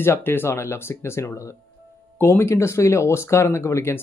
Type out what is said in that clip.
ചാപ്റ്റേഴ്സാണ് love സിക്നസിനുള്ളത്. Comic ഇൻഡസ്ട്രിയിലെ Oscar എന്നൊക്കെ വിളിക്കാൻ.